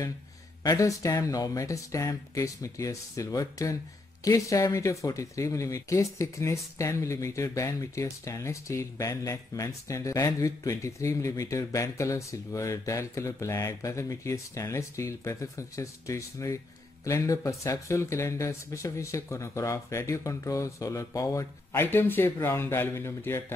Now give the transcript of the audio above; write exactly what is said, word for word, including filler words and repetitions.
Metal stamp, no metal stamp, case material silver tin, case diameter forty-three millimeter, case thickness ten millimeter, band material stainless steel, band length man standard, band width twenty-three millimeter, band color silver, dial color black, bezel material stainless steel, bezel function stationary, calendar perceptual calendar, special feature chronograph, radio control, solar powered, item shape round, dial window material.